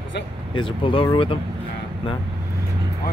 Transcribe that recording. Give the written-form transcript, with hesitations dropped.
What's up? You guys are pulled over with them? Nah. No?